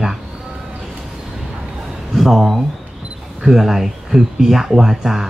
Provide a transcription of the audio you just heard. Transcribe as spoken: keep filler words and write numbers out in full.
รัก สอง คืออะไรคือปิยวาจา